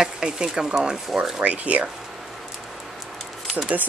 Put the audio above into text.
I think I'm going for it right here. So this